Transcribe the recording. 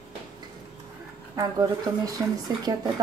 Agora eu tô mexendo isso aqui até dar.